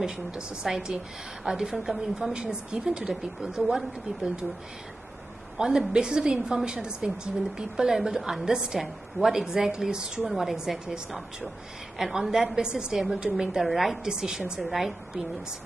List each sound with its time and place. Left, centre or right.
0.0 s a woman's voice: centre
5.6 s a woman's voice: centre
13.6 s a woman's voice: centre